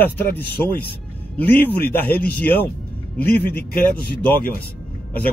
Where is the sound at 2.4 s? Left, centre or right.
Centre.